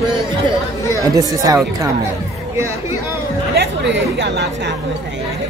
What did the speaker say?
And this is how it comes in. Yeah, and that's what it is. He got a lot of time on his hands.